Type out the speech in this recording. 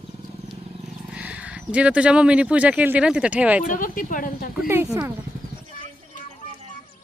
जिथं तुझ्या मम्मीने पूजा केली ना तिथं ठेवायचं. कुठे सांगा.